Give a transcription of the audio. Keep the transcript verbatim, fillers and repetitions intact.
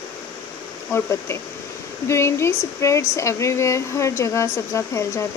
और पत्ते। Greenery spreads everywhere, हर जगह सब्ज़ा फैल जाता।